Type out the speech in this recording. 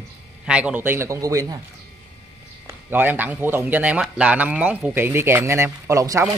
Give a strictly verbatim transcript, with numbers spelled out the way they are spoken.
Hai con đầu tiên là con Gobin ha. Rồi em tặng phụ tùng cho anh em á là năm món phụ kiện đi kèm nha anh em. Ô lộn, sáu món.